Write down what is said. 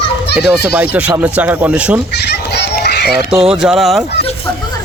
এটা হচ্ছে বাইকটার সামনের চাকার কন্ডিশন। তো যারা